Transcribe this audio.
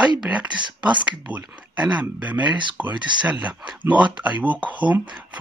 I practice basketball، أنا بمارس كرة السلة. نقط I walk home.